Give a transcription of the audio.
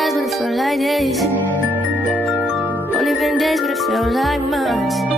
But it felt like days. Only been days, but it felt like months.